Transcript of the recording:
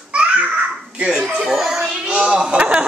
Good boy. Oh.